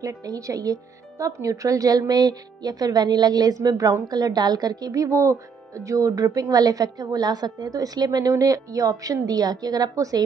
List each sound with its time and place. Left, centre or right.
0.0 s speech: right